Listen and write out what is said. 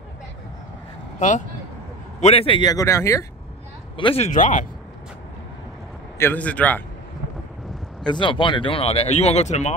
Huh? What they say? You gotta go down here? Yeah. Well, let's just drive. Yeah, let's just drive. There's no point of doing all that. You wanna go to the mall?